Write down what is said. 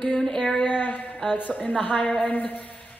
Lagoon area. It's in the higher end.